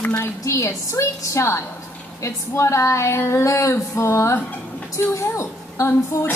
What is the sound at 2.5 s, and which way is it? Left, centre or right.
Music, left.